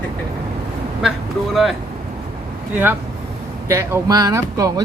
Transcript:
มาดูเลย นี่ครับ แกะออกมานะครับกล่องก็